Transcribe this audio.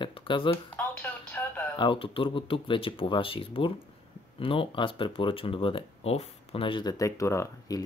Както казах, Auto Turbo тук вече по ваш избор, но аз препоръчвам да бъде off, понеже детектора или